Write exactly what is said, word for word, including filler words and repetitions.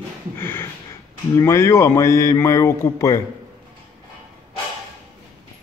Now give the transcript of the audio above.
Не мое, а моей, моего купе.